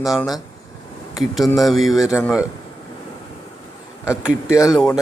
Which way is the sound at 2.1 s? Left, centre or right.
Centre.